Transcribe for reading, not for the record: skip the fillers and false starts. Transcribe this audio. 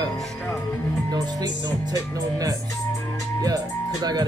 Don't sleep, don't take no naps. Yeah, cause I got.